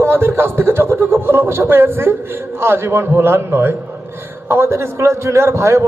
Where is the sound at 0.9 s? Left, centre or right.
Right.